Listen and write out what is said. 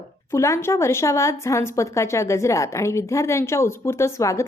फुलांच्या वर्षावात, झांज पथकाच्या गजरात आणि विद्यार्थ्यांच्या उत्स्फूर्त स्वागत.